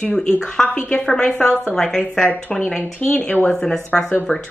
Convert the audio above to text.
Do a coffee gift for myself. So like I said, 2019, it was an espresso.